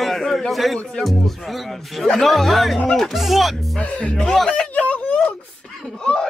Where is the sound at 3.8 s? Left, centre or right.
Left.